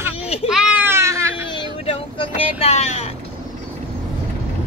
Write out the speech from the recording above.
Ih, budak muka ngenak.